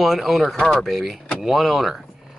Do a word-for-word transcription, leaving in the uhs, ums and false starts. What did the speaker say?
One owner car, baby. One owner.